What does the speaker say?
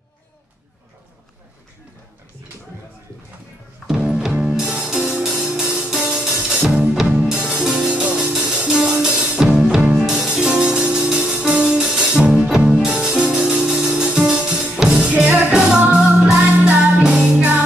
Here come old flat top, he